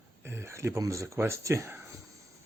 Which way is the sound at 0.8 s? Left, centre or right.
Right.